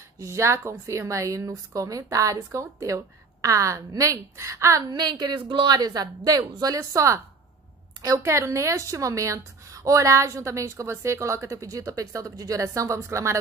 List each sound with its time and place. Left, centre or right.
0.2 s a woman's voice: right
4.9 s speech: right
5.8 s a woman's voice: right